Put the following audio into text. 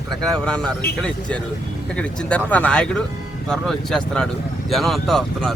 ఎక్కడ ఎవరన్నారు, ఇక్కడ ఇచ్చారు. ఇక్కడ ఇచ్చిన తర్వాత మా నాయకుడు త్వరలో వచ్చేస్తున్నాడు, జనం అంతా వస్తున్నారు.